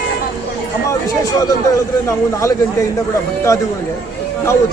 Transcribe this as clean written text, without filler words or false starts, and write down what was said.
ಅಮ್ಮ, ವಿಶೇಷವಾದಂತ ಹೇಳಿದ್ರೆ ನಾವು 4 ಗಂಟೆಯಿಂದ ಕೂಡ ಭಕ್ತಾದಿಗಳಿಗೆ ನಾವು.